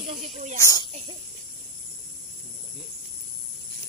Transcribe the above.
Si Kuya.